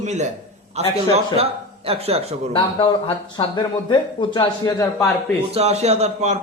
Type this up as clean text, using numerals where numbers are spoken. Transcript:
মিলে আজকে লটটা 100 100 গরু। দামটাও সাধ্যের মধ্যে, 85,000 পার পিস। 85,000 পার।